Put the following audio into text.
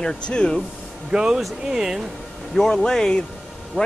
Tube goes in your lathe.